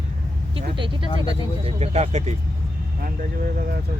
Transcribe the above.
ती कुठे आहे? तिथंच आहे का त्यांच्यासोबत? काकते. अंदाजे वय बघा.